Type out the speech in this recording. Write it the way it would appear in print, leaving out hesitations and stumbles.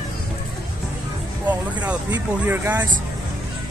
Whoa, look at all the people here, guys.